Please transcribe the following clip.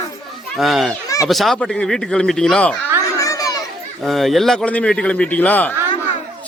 அப்போ சாப்பாட்டுக்கு வீட்டுக்கு கிளம்பிட்டீங்களா? எல்லா குழந்தையுமே வீட்டுக்கு கிளம்பிட்டீங்களா?